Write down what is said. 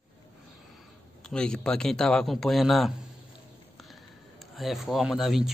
Para quem tava acompanhando a reforma da 21.